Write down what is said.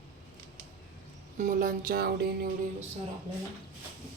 मुलांच्या आवडीनिवडीनुसार आपल्याला.